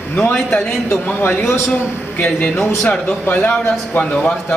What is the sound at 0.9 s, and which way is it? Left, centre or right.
Speech, left.